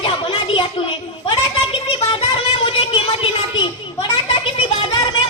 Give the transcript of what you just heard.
बना दिया तूने. पड़ा था किसी बाजार में, मुझे कीमत ही ना थी. पड़ा था किसी बाजार में.